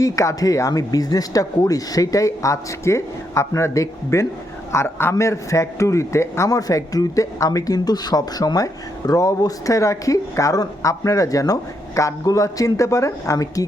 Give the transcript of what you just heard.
কি কাঠে আমি বিজনেসটা করি সেটাই আজকে আপনারা দেখবেন। আর আমার ফ্যাক্টরিতে আমি কিন্তু সব সময় র অবস্থায় রাখি, কারণ আপনারা যেন কাঠগুলো চিনতে পারেন আমি কি।